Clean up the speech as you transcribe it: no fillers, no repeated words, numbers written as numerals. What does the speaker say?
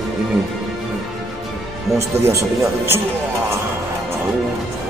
Ini monster yang satunya. Lalu.